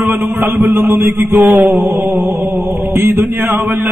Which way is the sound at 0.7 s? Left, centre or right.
Right.